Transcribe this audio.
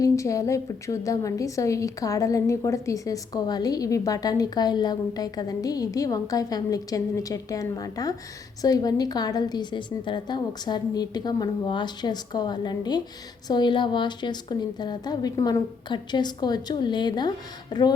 Clean చేయాలో ఇప్పుడు చూద్దామండి. సో ఈ కాడలన్నీ కూడా తీసేసుకోవాలి. ఇవి బఠానీకాయల్లాగా ఉంటాయి కదండి, ఇది వంకాయ ఫ్యామిలీకి చెందిన చెట్టే అనమాట. సో ఇవన్నీ కాడలు తీసేసిన తర్వాత ఒకసారి నీట్గా మనం వాష్ చేసుకోవాలండి. సో ఇలా వాష్ చేసుకున్న తర్వాత వీటిని మనం కట్ చేసుకోవచ్చు, లేదా.